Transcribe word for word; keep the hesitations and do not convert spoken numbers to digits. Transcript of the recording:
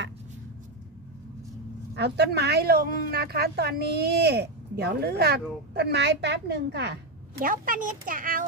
เอาต้นไม้ลงนะคะ ตอนนี้ เดี๋ยวเลือกต้นไม้แป๊บหนึ่งค่ะ เดี๋ยวป้านิดจะเอา